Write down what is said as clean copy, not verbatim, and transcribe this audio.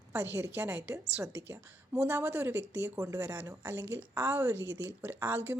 പരിഹരിക്കാനായിട്ട് ശ്രദ്ധിക്കുക. മൂന്നാമതൊരു വ്യക്തിയെ കൊണ്ടുവരാനോ അല്ലെങ്കിൽ ആ ഒരു രീതിയിൽ ഒരു ആർഗ്യുമെന്റ്.